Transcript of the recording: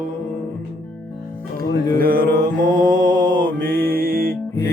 Durumomi.